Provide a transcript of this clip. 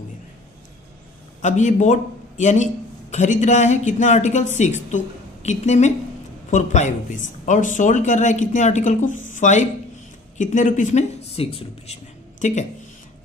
अब ये बोट यानी खरीद रहा है कितना आर्टिकल? 6, तो कितने में? For 5 rupees. और सोल्ड कर रहा है कितने आर्टिकल को? 5, कितने रुपीज़ में? 6 रुपीज़ में, ठीक है।